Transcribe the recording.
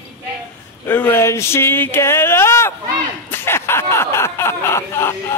When she get up.